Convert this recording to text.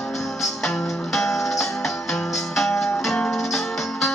(no speech)